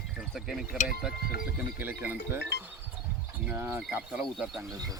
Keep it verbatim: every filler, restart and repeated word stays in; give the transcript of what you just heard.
खर्च कमी करायचा. खर्च कमी केल्याच्या नंतर अं, कापसाला उतार चांगला येतो.